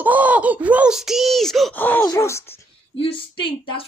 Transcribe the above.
Oh, roasties! Oh, roast. You stink. That's